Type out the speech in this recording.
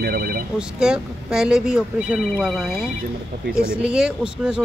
उसके पहले भी ऑपरेशन हुआ हुआ है, इसलिए उसने।